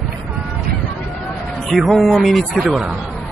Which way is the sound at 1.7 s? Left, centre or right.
Centre.